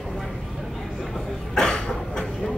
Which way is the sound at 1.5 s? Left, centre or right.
Centre.